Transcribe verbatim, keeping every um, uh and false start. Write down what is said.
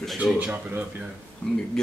Make sure you chop it up, yeah. I'm gonna get.